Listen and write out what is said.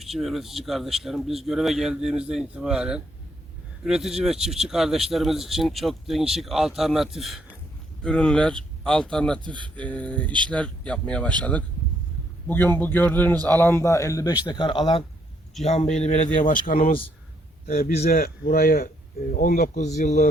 Çiftçi ve üretici kardeşlerim, biz göreve geldiğimizden itibaren üretici ve çiftçi kardeşlerimiz için çok değişik alternatif ürünler, alternatif işler yapmaya başladık. Bugün bu gördüğünüz alanda 55 dekar alan Cihanbeyli Belediye Başkanımız bize burayı 19 yıllığına